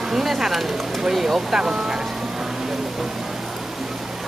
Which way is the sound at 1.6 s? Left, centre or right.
Right.